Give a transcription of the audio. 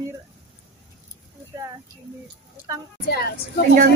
Udah ini utang. Tinggal.